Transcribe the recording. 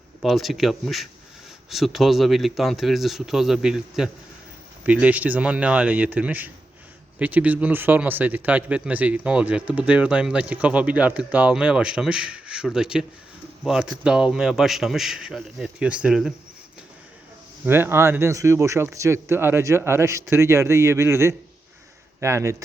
Balçık yapmış. Su tozla birlikte, antifrizli su tozla birlikte birleştiği zaman ne hale getirmiş. Peki biz bunu sormasaydık, takip etmeseydik ne olacaktı? Bu devir daimdeki kafa bile artık dağılmaya başlamış. Şuradaki bu artık dağılmaya başlamış. Şöyle net gösterelim. Ve aniden suyu boşaltacaktı. Araç trigger de yiyebilirdi. Yani.